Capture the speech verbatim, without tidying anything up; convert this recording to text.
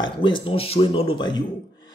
Where it's not showing all over you.